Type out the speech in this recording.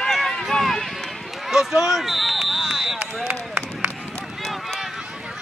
Go Storms!